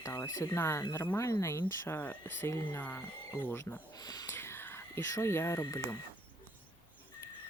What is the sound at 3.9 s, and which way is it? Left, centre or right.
Speech, left.